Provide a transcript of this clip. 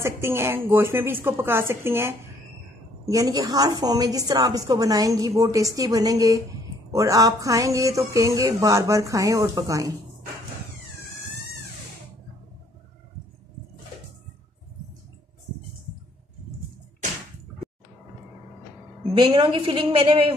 सकती हैं, गोश्त में भी इसको पका सकती हैं, यानी कि हर फॉर्म में जिस तरह आप इसको बनाएंगी वो टेस्टी बनेंगे और आप खाएंगे तो कहेंगे बार बार खाएं और पकाएं। बैंगनों की फिलिंग मैंने